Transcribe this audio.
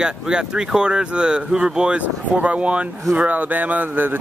We got 3/4 of the Hoover boys, 4x1, Hoover, Alabama. The